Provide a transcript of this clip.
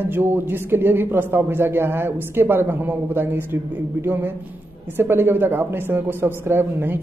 जो जिसके लिए भी प्रस्ताव भेजा गया है उसके बारे में हम आपको बताएंगे इस वीडियो में। इससे पहले कि अभी तक आपने इस चैनल को सब्सक्राइब नहीं।